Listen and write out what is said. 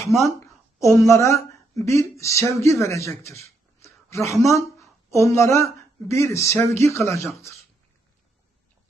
Rahman onlara bir sevgi verecektir. Rahman onlara bir sevgi kılacaktır.